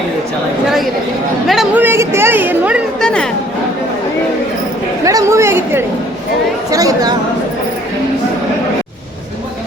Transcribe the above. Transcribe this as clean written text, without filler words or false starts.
ಚೆನ್ನಾಗಿದೆ. Madam, movie ಹೇಗಿತ್ತು ಹೇಳಿ. ಏನು ನೋಡಿರ್ತಾನೆ? ಮೇಡಮ್, ಮೂವಿ ಹೇಗಿತ್ತು ಹೇಳಿ. ಚೆನ್ನಾಗಿತ್ತಾ?